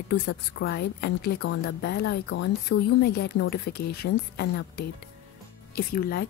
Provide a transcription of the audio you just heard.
To subscribe and click on the bell icon so you may get notifications and update. If you like